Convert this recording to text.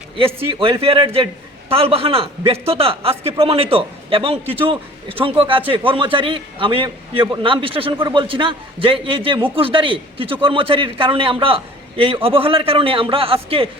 SC ওয়েলফেয়ারের যে তালবাহানা ব্যর্থতা আজকে প্রমাণিত এবং কিছু সংখ্যক আছে কর্মচারী, আমি নাম বিশ্লেষণ করে বলছি না, যে এই যে মুখোশধারী কিছু কর্মচারীর কারণে আমরা এই অবহেলার কারণে আমরা আজকে।